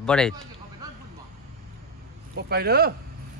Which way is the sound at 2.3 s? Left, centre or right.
Right.